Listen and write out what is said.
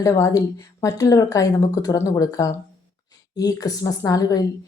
വാതിൽ മറ്റുള്ളവർക്കായി നമുക്ക് തുറന്നു കൊടുക്കാം. ഈ ക്രിസ്മസ് നാളുകളിൽ.